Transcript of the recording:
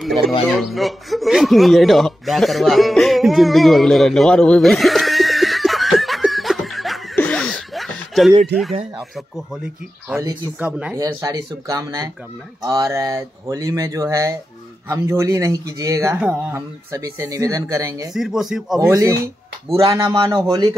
रंडवा नहीं होंगे। ये तो ब्याह करवा। जिंदगी भर बोले रंडवा रहोगे बोले। चलिए ठीक है, आप सबको होली की हार्दिक शुभकामनाएं, ढेर सारी शुभकामनाएं। और होली में जो है हम झोली नहीं कीजिएगा, हम सभी से निवेदन करेंगे। सिर्फ और सिर्फ होली बुरा ना मानो, होली।